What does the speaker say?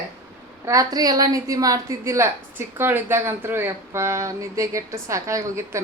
ರಾತ್ರಿ ಎಲ್ಲ ನಿದ್ದೆ ಮಾಡ್ತಿದ್ದಿಲ್ಲ ಚಿಕ್ಕವಳಿದ್ದಾಗಂತೂ. ಯಪ್ಪ, ನಿದ್ದೆಗೆಟ್ಟು ಸಾಕಾಗಿ ಹೋಗಿತ್ತು.